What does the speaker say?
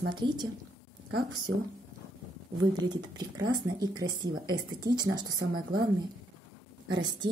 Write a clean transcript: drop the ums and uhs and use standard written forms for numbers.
Смотрите, как все выглядит прекрасно и красиво, эстетично, что самое главное, растения.